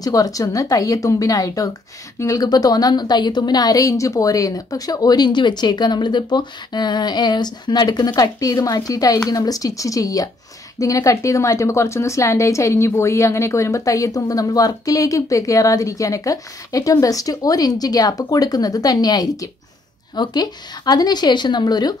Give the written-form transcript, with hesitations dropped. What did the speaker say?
കുറച്ചൊന്ന് തയ്യത്തുമ്പിനായിട്ടോ, നിങ്ങൾക്കിപ്പോൾ തോന്നാം തയ്യത്തുമ്പിന് അര ഇഞ്ച് പോരേന്ന്, പക്ഷെ 1 ഇഞ്ച് വെച്ചേക്കുക. നമ്മളിതിപ്പോൾ നടുക്കുന്ന കട്ട് ചെയ്ത് മാറ്റിയിട്ടായിരിക്കും നമ്മൾ സ്റ്റിച്ച് ചെയ്യുക. ഇതിങ്ങനെ കട്ട് ചെയ്ത് മാറ്റുമ്പോൾ കുറച്ചൊന്ന് സ്ലാൻഡായി ചരിഞ്ഞു പോയി അങ്ങനെയൊക്കെ വരുമ്പോൾ തയ്യത്തുമ്പ് നമ്മൾ വർക്കിലേക്ക് കയറാതിരിക്കാനൊക്കെ ഏറ്റവും best 1 inch gap കൊടുക്കുന്നത് തന്നെയായിരിക്കും. ഓക്കെ, അതിനുശേഷം നമ്മളൊരു